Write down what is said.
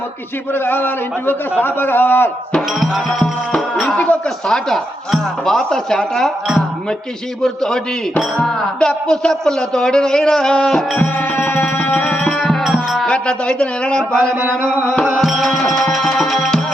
మొక్కి చీపురు కావాలి, ఇంటికి ఒక సాప కావాలి, ఇంటికి ఒక సాట, పాత చాట మొక్కి చీపురు తోటి డప్పు సప్పులతోటి నైనా గట్ల తైతే నిలనంపాలి మనము.